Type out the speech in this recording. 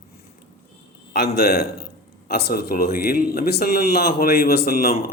அந்த அஸ்ர் தொழுகையில் நபி ஸல்லல்லாஹு அலைஹி வஸல்லம்.